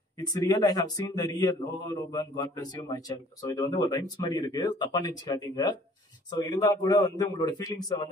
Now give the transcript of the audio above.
It's real, I have seen the real. ஓஹோ Ruban, God bless you my child. So இது வந்து ஒரு rhymes மாதிரி இருக்கு, தப்பா நினைச்சுக்காதீங்க. ஸோ இருந்தா கூட வந்து உங்களோட ஃபீலிங்ஸை வந்து.